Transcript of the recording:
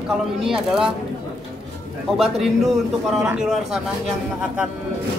Kalau ini adalah obat rindu untuk orang-orang di luar sana yang akan.